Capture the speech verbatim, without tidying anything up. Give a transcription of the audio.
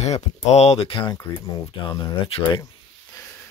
Happened? All the concrete moved down there. That's right.